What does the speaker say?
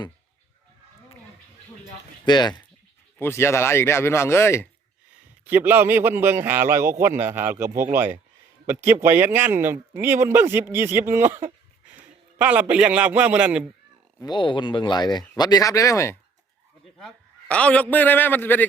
เด้อ ผู้เสียสละอีกแล้วพี่น้องเอ้ย คลิปเรามีคนเบิ่ง 500 กว่าคนนะ เกือบ 600 บัดคลิปข่อยเฮ็ดงานน่ะมีคนเบิ่ง 10 20 นึงเนาะ พาเราไปเลี้ยงลาบงัวมื้อนั้นนี่ โอ้ คนเบิ่งหลายเลย สวัสดีครับได้ไหม สวัสดีครับ เอายกมือได้ไหม มันเป็น